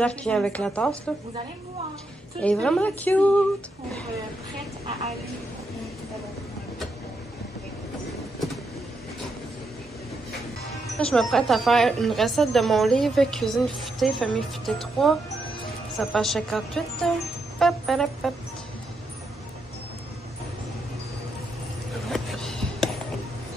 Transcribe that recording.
Qui vient avec la tasse, là. Vous allez voir. Elle est vraiment cute. Prête à aller. Là, je me prête à faire une recette de mon livre Cuisine futée, Famille futée 3. Ça page 58.